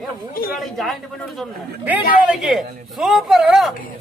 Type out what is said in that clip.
வீட்டு வேலைக்கு ஜாயிண்ட் பண்ணி சொன்னேன். வீட்டு வேலைக்கு சூப்பர் இடம்.